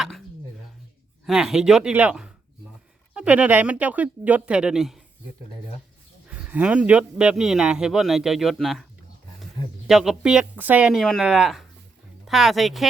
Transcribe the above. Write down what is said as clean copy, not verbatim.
น่ะ ให้หยดอีกแล้ว มันเป็นอะไร มันเจ้าคือหยดแท้เดี๋ยวนี้ หยดตัวใดเด้อ มันหยดแบบนี้นะ เห็นบ่น่ะ เจ้าหยดนะ เจ้าก็เปียกใส่อันนี้มันนั่นละ ทาใส่แข